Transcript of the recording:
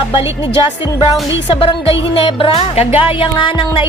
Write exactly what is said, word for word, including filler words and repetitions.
Balik ni Justin Brownlee sa Barangay Ginebra. Kagaya nga ng